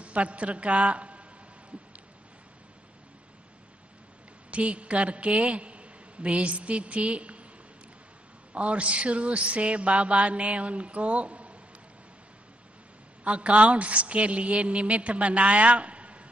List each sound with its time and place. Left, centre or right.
0.0 s a woman's voice: right
4.5 s a woman's voice: right
8.5 s a woman's voice: right
13.2 s a woman's voice: right